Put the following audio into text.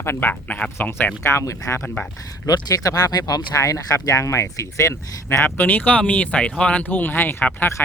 บาทนะครับ 295,000 บาท รถเช็คสภาพให้พร้อมใช้นะครับ ยางใหม่4เส้นนะครับ ตัวนี้ก็มีใส่ท่อลั่นทุ่งให้ครับถ้าใคร